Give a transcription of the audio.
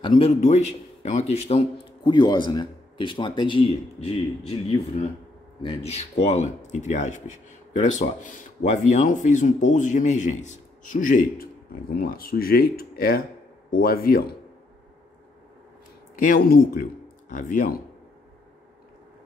A número 2 é uma questão curiosa, né? Questão até de livro, né? De escola, entre aspas. Porque olha só, o avião fez um pouso de emergência. Sujeito, vamos lá, sujeito é o avião. Quem é o núcleo? Avião.